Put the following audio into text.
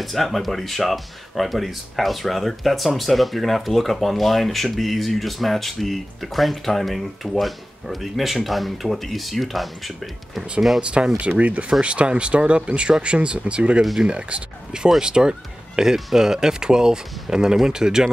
It's at my buddy's shop, or my buddy's house rather. That's some setup you're gonna have to look up online. It should be easy. You just match the crank timing to what, or the ignition timing to what the ECU timing should be. So now it's time to read the first time startup instructions and see what I gotta do next. Before I start, I hit F12 and then I went to the general.